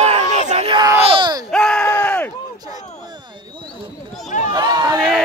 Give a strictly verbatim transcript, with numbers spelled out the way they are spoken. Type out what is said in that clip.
¡No salió! ¡Eh! ¡Está bien!